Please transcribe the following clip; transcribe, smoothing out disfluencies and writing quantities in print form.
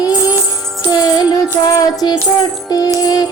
కేలు చాచి కొట్టి.